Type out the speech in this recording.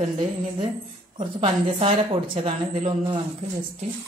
ഉണ്ട്. ഇനി ഇത് കുറച്ച് പഞ്ചസാര പൊടിച്ചതാണ്. ഇതിലൊന്ന് നമുക്ക് ജസ്റ്റ്.